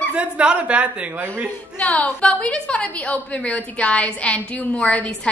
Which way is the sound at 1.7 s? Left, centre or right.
Left.